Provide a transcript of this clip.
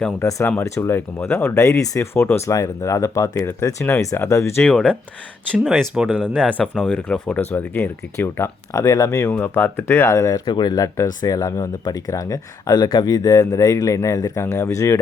அவங்க ட்ரெஸ்லாம் மடித்து உள்ளே வைக்கும்போது அவர் டைரிஸு ஃபோட்டோஸ்லாம் இருந்தது. அதை பார்த்து எடுத்து சின்ன வயசு, அதாவது விஜயோட சின்ன வயசு ஃபோட்டோலேருந்து as of now இருக்கிற ஃபோட்டோஸ் வரைக்கும் இருக்குது க்யூட்டாக. அது எல்லாமே இவங்க பார்த்துட்டு அதில் இருக்கக்கூடிய லெட்டர்ஸ் எல்லாமே வந்து படிக்கிறாங்க. அதில் கவிதை, இந்த டைரியில் என்ன எழுதியிருக்காங்க, விஜயோட.